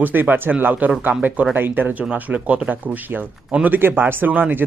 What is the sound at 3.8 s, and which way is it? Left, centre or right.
Speech, right.